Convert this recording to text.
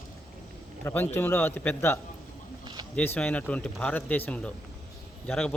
ప్రపంచంలో అతిపెద్ద దేశమైనటువంటి భారతదేశంలో.